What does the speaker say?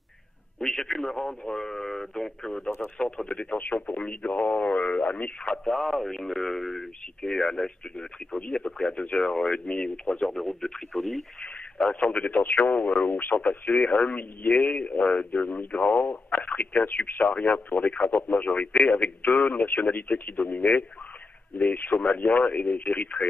Oui, j'ai pu me rendre dans un centre de détention pour migrants à Misrata, une cité à l'est de Tripoli, à peu près à 2h30 ou 3 heures de route de Tripoli, un centre de détention où s'entassaient un millier de migrants africains subsahariens pour l'écrasante majorité, avec deux nationalités qui dominaient, les Somaliens et les Érythréens.